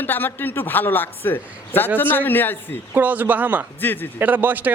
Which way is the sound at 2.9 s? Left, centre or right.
Right.